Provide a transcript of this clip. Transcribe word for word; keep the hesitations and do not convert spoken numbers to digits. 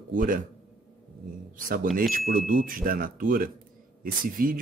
Procura um sabonete, produtos da Natura, esse vídeo.